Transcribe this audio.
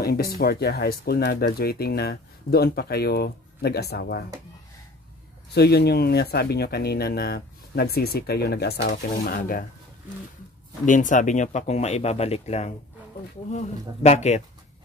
Imbes fourth year high school na, graduating na, doon pa kayo nag-asawa. So yun yung nasabi nyo kanina na nagsisi kayo, nag-asawa kayo ng maaga. Din sabi nyo pa kung maibabalik lang. Opo. Bakit?